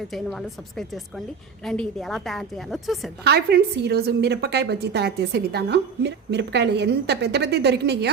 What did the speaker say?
చేయని వాళ్ళు సబ్స్క్రైబ్ చేసుకోండి. రండి, ఇది ఎలా తయారు చేయాలో చూసేద్దాం. హాయ్ ఫ్రెండ్స్, ఈరోజు మిరపకాయ బజ్జీ తయారు చేసే విధానం. మిరపకాయలు ఎంత పెద్ద పెద్ద దొరికినాయో.